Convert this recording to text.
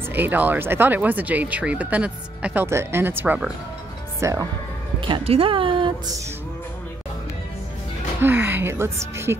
$8. I thought it was a jade tree, but then I felt it and it's rubber. So can't do that. All right, let's peek.